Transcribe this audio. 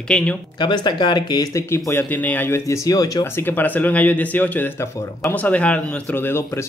Pequeño. Cabe destacar que este equipo ya tiene iOS 18, así que para hacerlo en iOS 18 es de esta forma. Vamos a dejar nuestro dedo presionado.